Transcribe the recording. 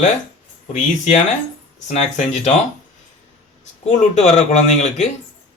ஒரு ஈஸியான ஸ்நாக்ஸ் செஞ்சிட்டோம். ஸ்கூல் விட்டு வர்ற குழந்தைங்களுக்கு.